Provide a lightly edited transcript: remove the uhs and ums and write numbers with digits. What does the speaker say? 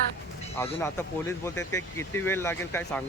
अजून आता पोलीस बोलतात की किती वेळ लागेल काय सांगू.